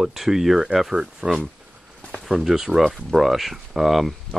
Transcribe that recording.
A 2-year effort from just rough brush.